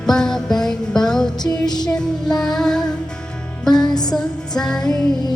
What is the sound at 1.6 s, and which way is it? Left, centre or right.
Music, left.